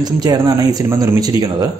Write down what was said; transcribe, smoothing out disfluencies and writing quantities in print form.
ചേർന്നാണ് ഈ സിനിമ നിർമ്മിച്ചിരിക്കുന്നത്.